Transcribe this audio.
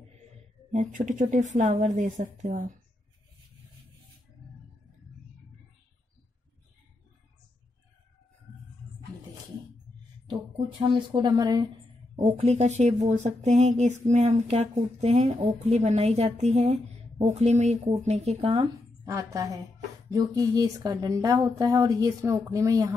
या छोटे छोटे फ्लावर दे सकते हो आप। देखिए, तो कुछ हम इसको हमारे ओखली का शेप बोल सकते हैं कि इसमें हम क्या कूटते हैं, ओखली बनाई जाती है। ओखली में ये कूटने के काम आता है, जो कि ये इसका डंडा होता है और ये इसमें ओखली में यहाँ।